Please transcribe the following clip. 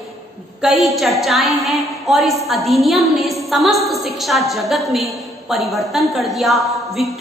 कई चर्चाएं हैं और इस अधिनियम ने समस्त शिक्षा जगत में परिवर्तन कर दिया।